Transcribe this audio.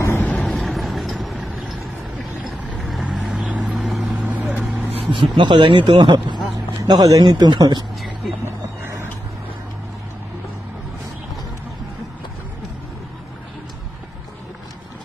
Nokha jani tongo. Nokha jani tongo.